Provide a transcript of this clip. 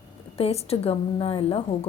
Paste ಗಮ್ನ ಎಲ್ಲ ಹೋಗೋ.